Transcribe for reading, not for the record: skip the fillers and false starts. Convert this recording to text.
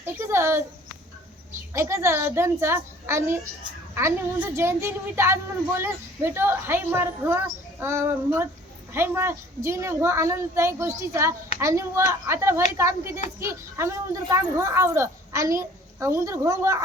एकच दन छ। आणि उंदुर जयंती निमित्त आज मन बोले भेटो, हाई मार जीवने घणो आनंददायक गोष्टी छ। आणि वो अतरा भारी काम कीदेच की हमेन उंदुर काम घणो आवड आणि उंदुर घणो घणो।